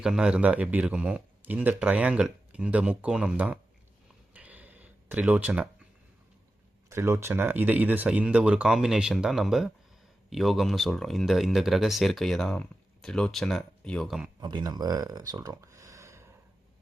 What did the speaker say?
கண்ணாக இருந்தால் எப்படி இருக்குமோ, இந்த ட்ரையாங்கிள், இந்த முக்கோணம் தான் திரிலோச்சன. திரிலோச்சன இது இந்த ஒரு காம்பினேஷன் தான் நம்ம யோகம்னு சொல்கிறோம். இந்த கிரக சேர்க்கையை தான் திரிலோச்சன யோகம் அப்படின்னு நம்ம சொல்கிறோம்.